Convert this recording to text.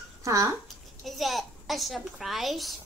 Huh? Is it a surprise?